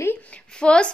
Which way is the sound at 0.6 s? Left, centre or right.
Centre.